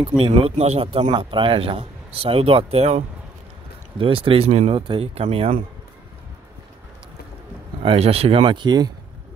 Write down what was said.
5 minutos nós já estamos na praia já. Saiu do hotel, 2, 3 minutos aí caminhando. Aí já chegamos aqui.